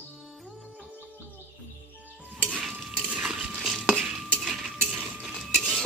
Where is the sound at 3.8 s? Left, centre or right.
Right.